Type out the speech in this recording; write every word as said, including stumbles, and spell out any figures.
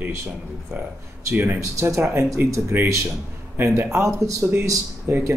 With uh, geonames, et cetera, and integration. And the outputs for this, they can